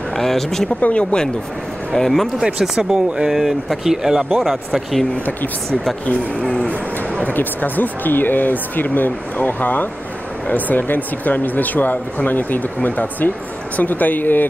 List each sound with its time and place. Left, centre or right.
0.1 s speech: centre
0.7 s speech: left
1.9 s speech: centre
2.6 s speech: centre
4.4 s speech: centre
7.3 s speech: left